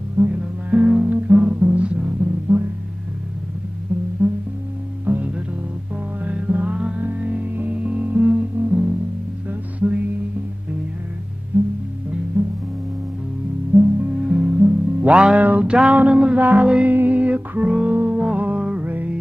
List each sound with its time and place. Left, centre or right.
0.2 s music: centre
1.0 s music: right
1.3 s music: centre
3.9 s music: right
11.5 s music: right
13.7 s music: centre
18.9 s music: right